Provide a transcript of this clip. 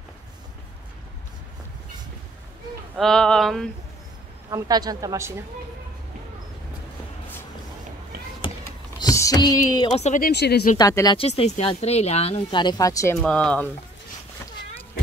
Am uitat geanta mașină. Și o să vedem și rezultatele. Acesta este al treilea an în care facem.